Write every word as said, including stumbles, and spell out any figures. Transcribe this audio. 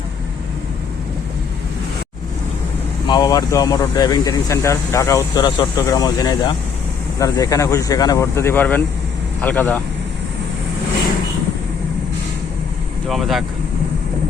মা বাবার দোয়া motor driving training centre, Dhaka, Uttara, Chittagong ও ঝিনাইদহ। আপনারা যেখানে খুশি সেখানে ভোট দিতে পারবেন। হালকা দা জমে থাক।